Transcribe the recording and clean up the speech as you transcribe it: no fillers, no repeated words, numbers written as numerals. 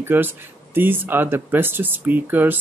These are the best speakers.